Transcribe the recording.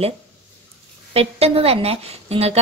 പെട്ടെന്ന് തന്നെ നിങ്ങൾക്ക്.